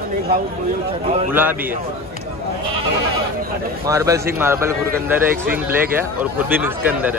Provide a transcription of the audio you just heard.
गुलाबी है। Marble Singh marble खुर के अंदर है, एक सिंग ब्लैक है और खुर भी मिक्स के अंदर है।